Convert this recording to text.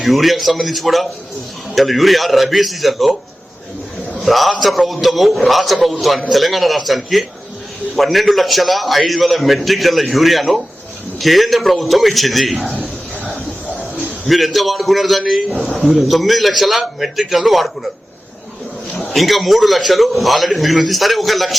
యూరియాకు సంబంధించి కూడా ఇలా యూరియా రబీ సీజన్ లో రాష్ట్ర ప్రభుత్వానికి, తెలంగాణ రాష్ట్రానికి 12,05,000 మెట్రిక్ టన్నుల యూరియాను కేంద్ర ప్రభుత్వం ఇచ్చింది. మీరు ఎంత వాడుకున్నారు దాన్ని? 9 లక్షల మెట్రిక్ టన్నులు వాడుకున్నారు. ఇంకా 3 లక్షలు ఆల్రెడీ మిగిలింది. సరే, 1 లక్ష.